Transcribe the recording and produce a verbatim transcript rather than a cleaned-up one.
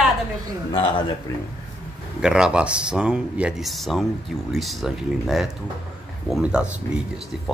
Obrigada, meu primo. Nada, primo. Gravação e edição de Ulisses Angelin Neto, o homem das mídias de Fortaleza.